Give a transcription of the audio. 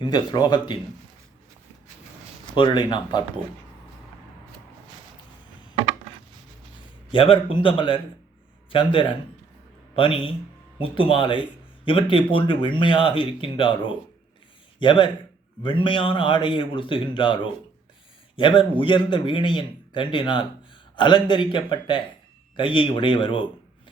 இந்த ஸ்லோகத்தின் பொருளை நாம் பார்ப்போம். எவர் குந்தமலர், சந்திரன், பனி, முத்துமாலை இவற்றை போன்று வெண்மையாக இருக்கின்றாரோ, எவர் வெண்மையான ஆடையை உடுத்துகின்றாரோ, எவர் உயர்ந்த வீணையின் தண்டினால் அலங்கரிக்கப்பட்ட கையை உடையவரோ,